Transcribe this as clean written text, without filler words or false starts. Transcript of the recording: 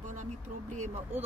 Valami probléma.